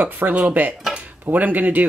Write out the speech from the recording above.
Cook for a little bit. But what I'm gonna do